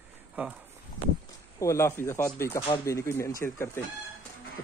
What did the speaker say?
हाँ, वो अल्लाह हाफिज़। फहद भाई का, फहद भाई नहीं कोई मेहनत शेयर करते।